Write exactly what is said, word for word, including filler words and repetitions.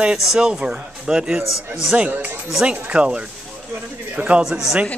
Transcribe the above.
It's silver, but it's zinc, zinc colored, because it's zinc.